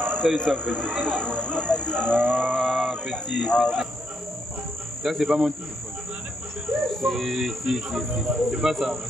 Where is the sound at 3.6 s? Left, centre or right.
Centre.